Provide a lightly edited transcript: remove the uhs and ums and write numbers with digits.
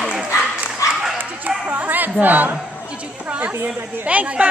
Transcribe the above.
Did you cross? Go. Did you cross? Thanks, bye.